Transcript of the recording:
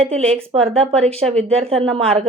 एक स्पर्धा परीक्षा विद्यार्थ्यांना मार्ग.